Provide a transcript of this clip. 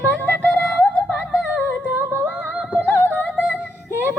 बंद करा उत्पात, थांबवा आपला घात. हे.